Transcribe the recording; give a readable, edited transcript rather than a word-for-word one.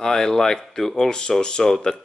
I like to also show that